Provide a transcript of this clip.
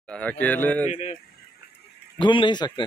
अकेले घूम नहीं सकते।